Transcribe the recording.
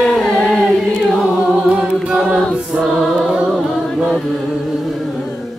Geliyor kalan sarları.